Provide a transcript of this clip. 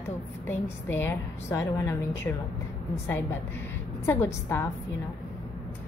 Of things there, so I don't want to mention what inside, but it's a good stuff.